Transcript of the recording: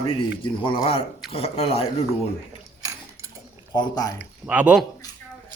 ดีๆกินโหระพาหลายๆฤดูของตาย อาบง